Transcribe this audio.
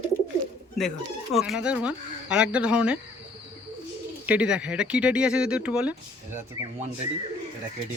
দেখুন, ও another one, আর একটা ধরনের টেডি দেখা। এটা কি টেডি আছে যদি একটু বলেন? এটা হচ্ছে তো ওমান টেডি, এটা কেডি।